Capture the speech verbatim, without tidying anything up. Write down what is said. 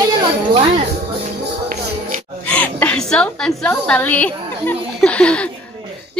Ta sống, ta sống, ta li.